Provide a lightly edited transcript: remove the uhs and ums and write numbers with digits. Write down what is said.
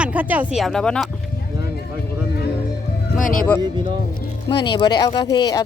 านเขาเจ้าเสียบแล้วบ่เนาะ ยังไปกับท่าน มื้อนี้บ่ พี่น้อง มื้อนี้บ่ได้เอากาแฟเอา